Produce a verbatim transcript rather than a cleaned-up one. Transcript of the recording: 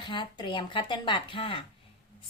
คะเตรียม cotton bud ค่ะ